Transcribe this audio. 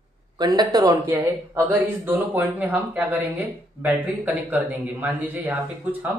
Conductor on किया है। अगर इस दोनों पॉइंट में हम क्या करेंगे, बैटरी कनेक्ट कर देंगे। मान लीजिए यहाँ पे कुछ हम